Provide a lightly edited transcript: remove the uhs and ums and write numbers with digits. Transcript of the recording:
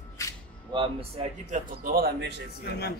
Waa masaajidda toddobada meesha ay ku yaalaan.